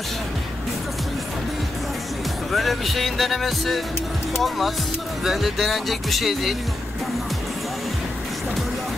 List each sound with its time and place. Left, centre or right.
2.5 s speech: centre